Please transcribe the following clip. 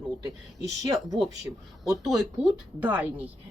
І ще, в общем, отой кут дальній.